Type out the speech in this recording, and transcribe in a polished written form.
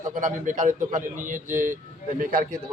তখন আমি মেকারের দোকানে নিয়ে যে মেকারকে।